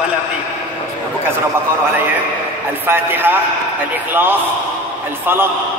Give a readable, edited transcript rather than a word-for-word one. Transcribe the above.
Malam ni. Bukan surah Baqarah lah ya. Al-Fatihah, Al-Ikhlas, Al-Falaq.